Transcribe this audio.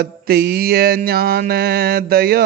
சத்திய ஞான தயா.